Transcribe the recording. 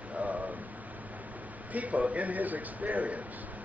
People in his experience.